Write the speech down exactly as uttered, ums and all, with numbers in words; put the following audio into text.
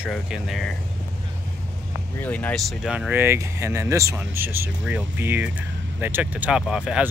Stroke in there. Really nicely done rig. And then this one's just a real beaut. They took the top off. It has